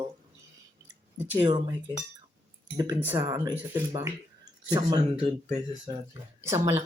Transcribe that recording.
10 euro mahigit. Depende sa ano, isa timbang. 600 pesos ate. Isang malaki.